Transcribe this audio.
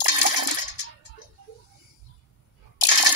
(no speech)